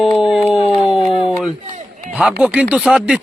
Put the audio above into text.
ভাগ্য কিন্তু সাথ দিচ্ছে।